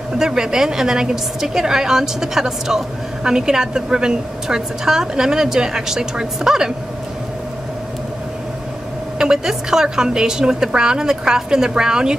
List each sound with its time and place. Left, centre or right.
0.2 s a woman's voice: centre
9.2 s a woman's voice: centre